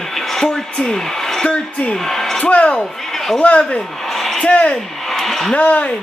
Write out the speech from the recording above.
14, 13, 12, 11, 10, 9.